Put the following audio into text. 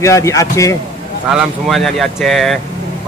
Di Aceh. Salam semuanya di Aceh.